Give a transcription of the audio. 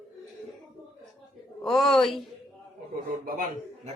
ওই। বাবান।